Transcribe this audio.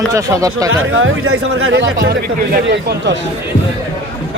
50,000 টাকা। 50।